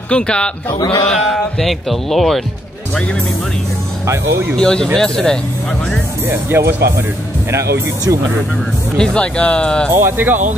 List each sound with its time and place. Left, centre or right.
0.1 s speech: centre
4.0 s speech: right
4.6 s speech: centre
6.2 s speech: right
8.9 s speech: centre
9.8 s speech: right